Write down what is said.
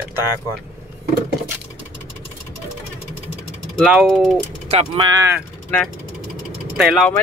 ตาก่อน เรากลับมานะ แต่เราไม่